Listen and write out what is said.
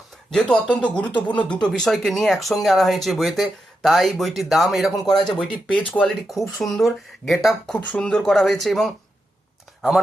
যেহেতু অত্যন্ত গুরুত্বপূর্ণ দুটো বিষয়কে নিয়ে একসঙ্গে আনা হয়েছে বইতে, তাই বইটির দাম এরকম করা হয়েছে। বইটির পেজ কোয়ালিটি খুব সুন্দর, গেট আপ খুব সুন্দর করা হয়েছে এবং আমার।